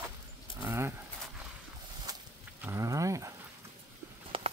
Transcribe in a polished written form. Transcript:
All right. All right.